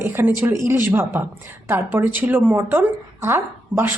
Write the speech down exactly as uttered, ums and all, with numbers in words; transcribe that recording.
এখানে ছিল ইলিশ ভাপা, তারপরে ছিল মটন আর বাসন্তী।